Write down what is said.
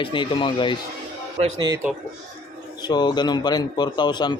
Price nito mga guys. Price nito po. So ganun pa rin, 4,000.